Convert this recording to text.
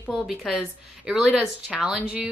Because it really does challenge you.